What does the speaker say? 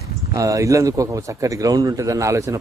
ఇల్లందుకు ఒక చక్కటి గ్రౌండ్ ఉంటుందన్న ఆలోచన.